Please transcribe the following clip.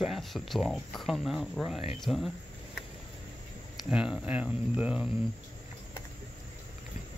Facets all come out right, huh? And